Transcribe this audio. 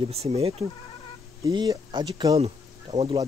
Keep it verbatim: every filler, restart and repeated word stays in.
De cimento e a de cano, tá uma do lado.